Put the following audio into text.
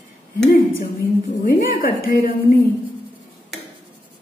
હે ને? જમીન હોય ને કથ્થઈ રંગની.